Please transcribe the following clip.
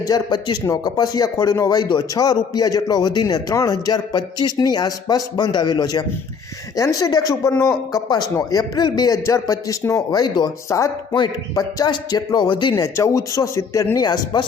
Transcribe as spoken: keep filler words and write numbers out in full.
હજાર પચીસનો કપાસિયા ખોળનો વાયદો છ રૂપિયા જેટલો વધીને ત્રણ હજાર પચીસની આસપાસ બંધ આવેલો છે. એનસીડેક્સ ઉપરનો કપાસનો એપ્રિલ બે હજાર પચીસનો વાયદો સાત પોઈન્ટ પચાસ જેટલો વધીને ચૌદસો સિત્તેરની આસપાસ.